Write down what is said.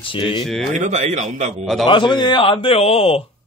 H. 아, 이러다 A 나온다고. 아, 나오지. 아, 선배님, 안 돼요.